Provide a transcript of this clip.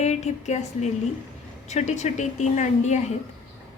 ठिपके असलेली छोटी छोटी तीन अंडी आहेत.